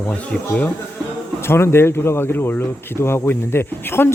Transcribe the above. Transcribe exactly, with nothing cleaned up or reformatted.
할 수 있고요. 저는 내일 돌아가기를 원래 기도하고 있는데 현.